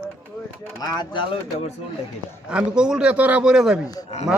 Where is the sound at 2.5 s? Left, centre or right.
Centre.